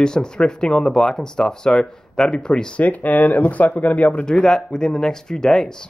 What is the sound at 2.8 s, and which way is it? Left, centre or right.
Speech, left.